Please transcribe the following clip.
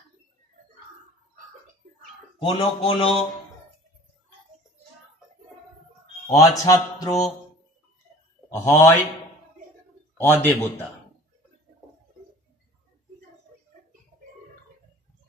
কোন কোন অছাত্র হয় অদেবতা।